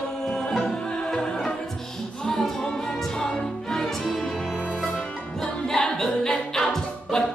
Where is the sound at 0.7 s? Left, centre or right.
Left; by 4.4 s centre.